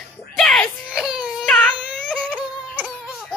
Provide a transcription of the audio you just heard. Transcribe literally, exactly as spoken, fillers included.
This! Stop!